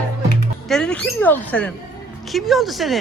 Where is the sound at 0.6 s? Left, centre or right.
Centre.